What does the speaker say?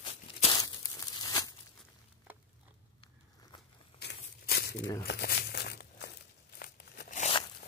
See now.